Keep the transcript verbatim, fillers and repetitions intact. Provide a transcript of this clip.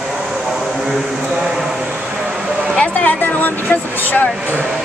I have to have that on because of the shark.